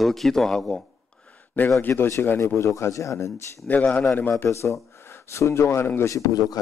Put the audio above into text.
더 기도하고 내가 기도 시간이 부족하지 않은지, 내가 하나님 앞에서 순종하는 것이 부족하지